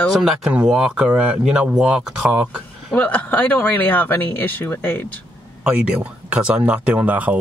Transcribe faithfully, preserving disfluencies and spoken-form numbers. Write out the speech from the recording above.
Someone that can walk around, you know, walk, talk. Well, I don't really have any issue with age. I do, because I'm not doing that whole.